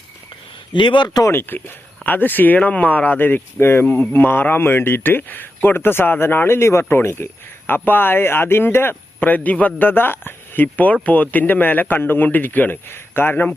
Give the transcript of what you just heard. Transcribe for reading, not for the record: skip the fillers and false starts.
Liver tonic, അത് ക്ഷീണം മാറാൻ വേണ്ടിയിട്ട് കൊടുത്ത സാധനമാണ് ലിവർ ടോണിക്. അപ്പോൾ അതിൻ്റെ പ്രതിബദ്ധത ഇപ്പോൾ പോത്തിൻ്റെ മേലെ കണ്ടുകൊണ്ടിരിക്കുകയാണ്. കാരണം